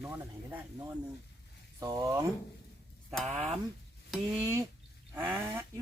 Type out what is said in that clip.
นอนอันไหนไม่ได้ นอนหนึ่ง สอง สาม สี่ ห้า